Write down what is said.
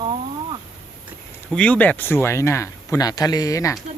วิวแบบสวยน่ะพุ่นน่ะทะเลน่ะ